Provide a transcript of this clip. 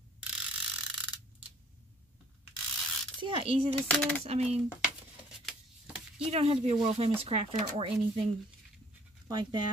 See how easy this is? I mean, you don't have to be a world famous crafter or anything like that.